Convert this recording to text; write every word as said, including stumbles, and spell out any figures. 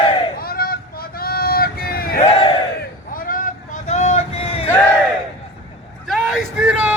Bharat Mata key Bharat Mata key Jai Sriram.